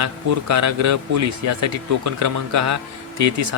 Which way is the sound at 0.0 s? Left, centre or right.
Right.